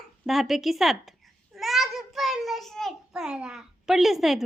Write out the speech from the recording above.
10पैकी 7. पडलीच नाही.